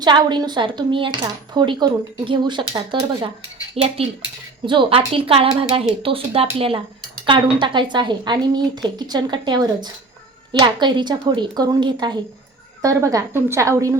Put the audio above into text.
तुमच्या आवडीनुसार तुम्ही याच्या फोडी करून घेऊ शकता. तर बघा, यातील जो आतील काळा भाग आहे तो सुद्धा आपल्याला काढून टाकायचा आहे आणि मी इथे किचन कट्ट्यावरच या कैरीच्या फोडी करून घेत आहे. तर बघा, तुमच्या आवडीनुसार.